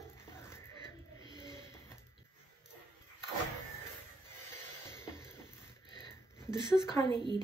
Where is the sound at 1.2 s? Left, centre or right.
Centre.